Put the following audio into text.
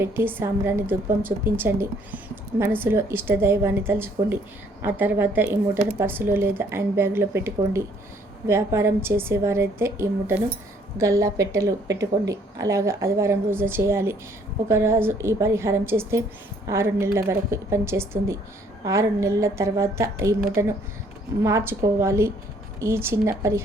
పెట్టి సాంబ్రాణి ధూపం చూపించండి. మనసులో ఇష్ట దైవాన్ని తలుచుకోండి. ఆ తర్వాత ఈ మూటను పర్సులో లేదా హ్యాండ్ బ్యాగ్లో పెట్టుకోండి. వ్యాపారం చేసేవారైతే ఈ మూటను గల్లా పెట్టెలో పెట్టుకోండి. అలాగా ఆదివారం రోజు చేయాలి. ఒకరోజు ఈ పరిహారం చేస్తే 6 నెలల వరకు పనిచేస్తుంది. 6 నెలల తర్వాత ఈ మూటను మార్చుకోవాలి. ఈ చిన్న పరిహారం.